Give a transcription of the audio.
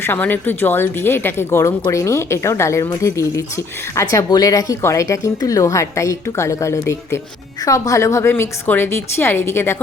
সামান্য একটু জল দিয়ে এটাকে গরম করে নিয়ে এটাও ডালের মধ্যে দিয়ে দিচ্ছি। আচ্ছা বলে রাখি, কড়াইটা কিন্তু লোহার, তাই একটু কালো কালো দেখতে। সব ভালোভাবে মিক্স করে দিচ্ছি। আর এদিকে দেখো।